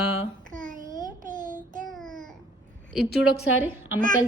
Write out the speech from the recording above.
ఇది చూడు ఒకసారి అమ్మకాయలు.